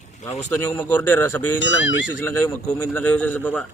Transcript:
Baka gusto niyo mag-order, sabihin niyo lang, message lang kayo, mag-comment lang kayo sa baba.